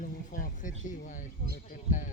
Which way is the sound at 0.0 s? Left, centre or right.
Left.